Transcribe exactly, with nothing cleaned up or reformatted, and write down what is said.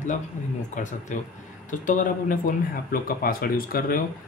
मतलब रिमूव कर सकते हो। दोस्तों अगर आप अपने फ़ोन में ऐप लॉक का पासवर्ड यूज़ कर रहे हो।